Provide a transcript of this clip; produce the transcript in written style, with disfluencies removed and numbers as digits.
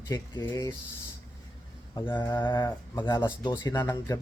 Check is mag alas 12 na ng gabi.